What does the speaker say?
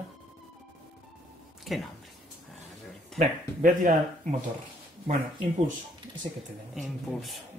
Qué nombre. Venga, voy a tirar motor. Bueno, impulso. Ese que te den. Impulso.